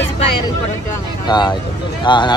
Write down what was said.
പയറിൽ potato. ആ ആയിക്കോട്ടെ. ആ.